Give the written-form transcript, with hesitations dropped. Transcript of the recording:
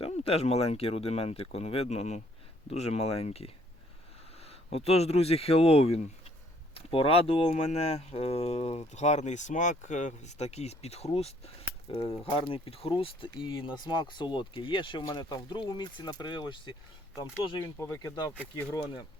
Там теж маленький рудиментик, он видно, ну, дуже маленький. Отож, друзі, Хеллоуін порадував мене, гарний смак, такий підхруст, гарний підхруст і на смак солодкий. Є ще в мене там в другому місці на прививочці, там теж він повикидав такі грони.